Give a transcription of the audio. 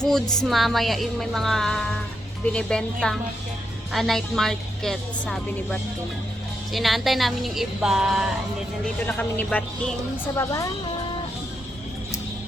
Foods mamaya, yung may mga binibentang night market, sabi ni Bating. So, inaantay namin yung iba. And then, nandito na kami ni Bating sa baba.